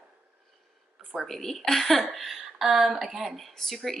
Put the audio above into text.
Before baby. Again, super